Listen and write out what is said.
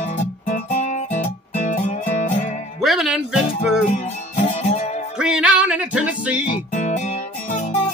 Women in Vicksburg, clean on into Tennessee.